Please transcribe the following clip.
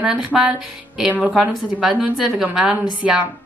היה נחמד, אבל כולנו קצת איבדנו את זה, וגם היה לנו נסיעה.